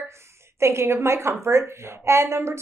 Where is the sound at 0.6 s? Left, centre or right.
Right.